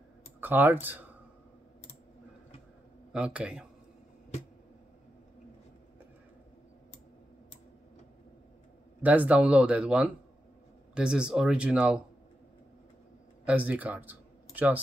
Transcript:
Card. Okay. That's downloaded one. This is original SD card. Just.